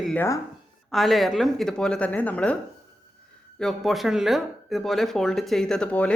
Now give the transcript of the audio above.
ഇല്ല. ആ ലെയറിലും ഇതുപോലെ തന്നെ നമ്മൾ യോക്ക് പോർഷനിൽ ഇതുപോലെ ഫോൾഡ് ചെയ്തതുപോലെ.